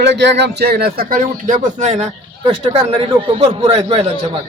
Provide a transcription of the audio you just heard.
सगळं गँग आमची आहे ना, सकाळी उठल्यापासून आहे ना कष्ट करणारी लोक भरपूर आहेत बैलांच्या मागे.